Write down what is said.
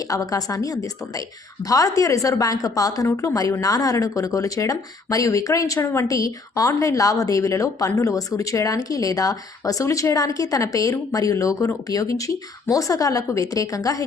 అవకాశాన్ని అందిస్తుంది. భారతీయ reserve bank పాత నోట్లు మరియు నాణాలను కొనుగోలు చేయడం మరియు విక్రయించడం వంటి ఆన్లైన్ లావాదేవీలలో పన్నులు వసూలు చేయడానికి లేదా వసూలు చేయడానికి తన పేరు మరియు లోగోను ఉపయోగించి మోసగాళ్లకు వ్యతిరేకంగా.